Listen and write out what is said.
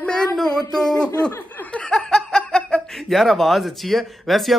मैनू तू। यार आवाज अच्छी है वैसे।